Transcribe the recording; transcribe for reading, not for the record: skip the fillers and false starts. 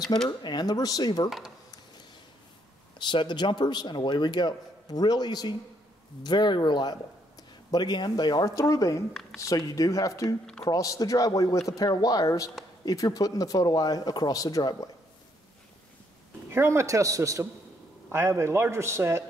Transmitter and the receiver. Set the jumpers and away we go. Real easy, very reliable. But again, they are through beam, so you do have to cross the driveway with a pair of wires if you're putting the photo eye across the driveway. Here on my test system, I have a larger set.